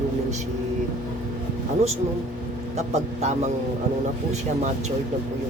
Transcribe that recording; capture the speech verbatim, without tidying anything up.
Blooming si anosmum kapag tamang ano na po siya, matured na po yung.